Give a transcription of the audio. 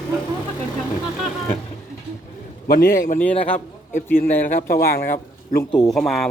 วันนี้นะครับ FC ในนะครับถ้าว่างนะครับ ลุงตู่เข้ามา